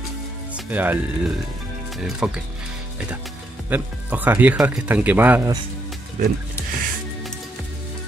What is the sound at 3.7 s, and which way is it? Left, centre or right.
Speech, centre.